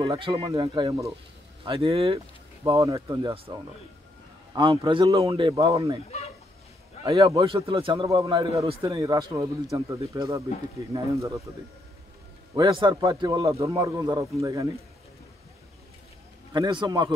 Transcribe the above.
లక్షల మంది వెంకాయమ్మలు అదే భావన వ్యక్తం చేస్తూ ఉన్నారు. ఆ ప్రజల్లో ఉండే భావనని, అయ్యా భవిష్యత్తులో చంద్రబాబు నాయుడు గారు వస్తేనే ఈ రాష్ట్రం అభివృద్ధి చెందుతుంది, పేద బీదకి న్యాయం జరుగుతుంది, వైఎస్ఆర్ పార్టీ వల్ల దుర్మార్గం జరుగుతుంది, కానీ కనీసం మాకు.